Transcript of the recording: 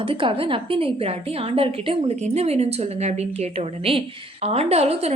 அதுக்காக நப்பின்னை பிராட்டி ஆண்டாள் கிட்ட உங்களுக்கு என்ன வேணும்னு சொல்லுங்க அப்படின்னு கேட்ட உடனே ஆண்டாளும்.